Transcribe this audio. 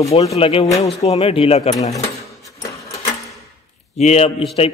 Bolt लगे हुए हैं उसको हमें ढीला करना है। ये अब इस टाइप।